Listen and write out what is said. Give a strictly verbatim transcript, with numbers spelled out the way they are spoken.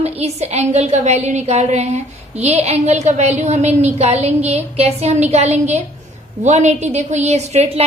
इस एंगल का वैल्यू निकाल रहे हैं। ये एंगल का वैल्यू हमें निकालेंगे, कैसे हम निकालेंगे, एक सौ अस्सी देखो ये स्ट्रेट लाइन।